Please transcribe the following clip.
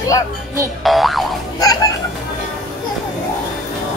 Nih.